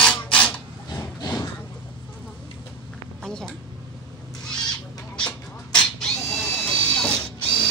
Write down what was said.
បាញ់ច្រើន។